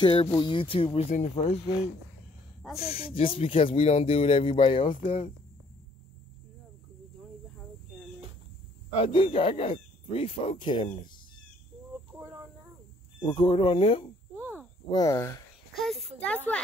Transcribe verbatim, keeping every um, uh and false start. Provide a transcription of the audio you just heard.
Terrible YouTubers in the first place? Just because we don't do what everybody else does? No, because we don't even have a camera. I do. I got three, four cameras. We'll record on them. Record on them? Yeah. Why? Because that's what